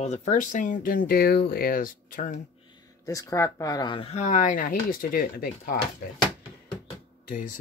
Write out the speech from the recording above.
Well, the first thing to do is turn this crock pot on high. Now, he used to do it in a big pot, but days